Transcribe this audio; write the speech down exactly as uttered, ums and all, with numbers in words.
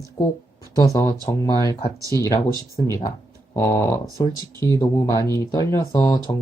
꼭 붙어서 정말 같이 일하고 싶습니다. 어, 솔직히 너무 많이 떨려서.